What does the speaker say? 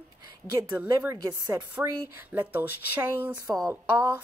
Get delivered, get set free. Let those chains fall off.